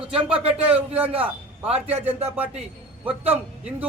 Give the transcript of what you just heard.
చెంప పెట్టే విధంగా భారతీయ జనతా పార్టీ మొత్తం హిందూ.